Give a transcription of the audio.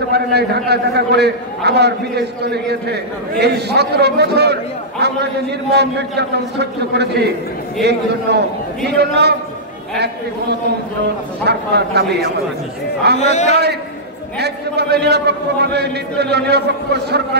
পারে নাই, ঢাকায় দেখা করে আবার বিদেশ চলে গিয়েছে। এই 17 বছর আমরা যে নির্মম নির্যাতন সহ্য করেছি, এই জন্য কি জন্য একটি গণতন্ত্র সরকার দাবি আমাদের। আমরা চাই ন্যায্যভাবে, নিরপেক্ষভাবে নির্দলীয় নিরপেক্ষ সরকার।